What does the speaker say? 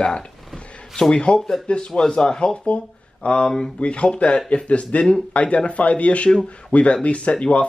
That. So we hope that this was helpful. We hope that if this didn't identify the issue, we've at least set you off.